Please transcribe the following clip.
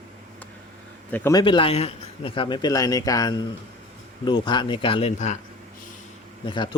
แต่ก็ไม่เป็นไรฮะนะครับ ไม่เป็นไรในการ ดูพระในการเล่นพระ นะครับ